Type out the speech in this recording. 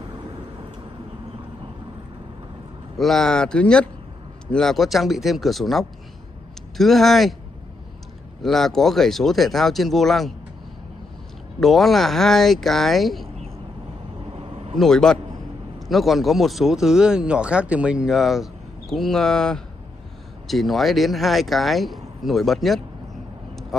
Là thứ nhất là có trang bị thêm cửa sổ nóc. Thứ hai là có gẩy số thể thao trên vô lăng. Đó là hai cái nổi bật. Nó còn có một số thứ nhỏ khác thì mình cũng chỉ nói đến hai cái nổi bật nhất.